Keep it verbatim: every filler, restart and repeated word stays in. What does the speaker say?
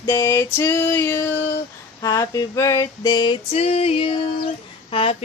Birthday to you. Happy birthday to you. Happy